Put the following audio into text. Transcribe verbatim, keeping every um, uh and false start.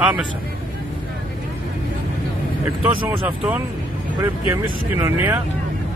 Άμεσα. Εκτός όμως αυτών, πρέπει και εμείς ως κοινωνία.